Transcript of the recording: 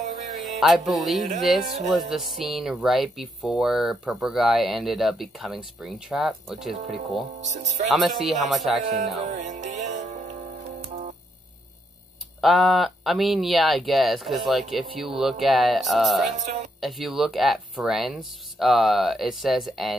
I believe this was the scene right before Purple Guy ended up becoming Springtrap, which is pretty cool. I'm gonna see how much I actually know. I mean, yeah, I guess, because, like, if you look at Friends, it says